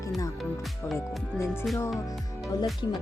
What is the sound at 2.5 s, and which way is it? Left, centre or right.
Speech, left.